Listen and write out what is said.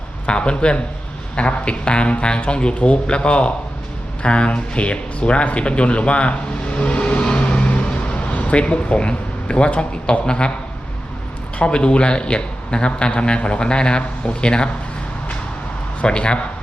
ฝากเพื่อนๆนะครับ ติดตามทางช่อง YouTube แล้วก็ ทางเพจสุราษฎร์ศรีรถยนต์หรือว่า Facebook ผม หรือว่าช่อง TikTok นะครับ เข้าไปดูรายละเอียดนะครับ การทำงานของเรากันได้นะครับ โอเคนะครับ สวัสดีครับ